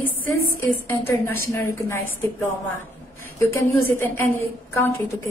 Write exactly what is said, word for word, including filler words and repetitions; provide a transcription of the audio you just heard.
Since it's international recognized diploma, you can use it in any country to get.